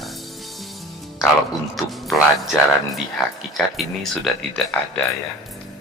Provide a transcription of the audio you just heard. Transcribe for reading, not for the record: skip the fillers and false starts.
Kalau untuk pelajaran di hakikat ini sudah tidak ada ya.